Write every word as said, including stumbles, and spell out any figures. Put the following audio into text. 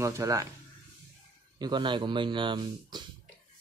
Ngược trở lại. Như con này của mình là.